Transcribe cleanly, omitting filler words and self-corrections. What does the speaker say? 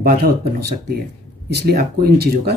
बाधा उत्पन्न हो सकती है। इसलिए आपको इन चीज़ों का।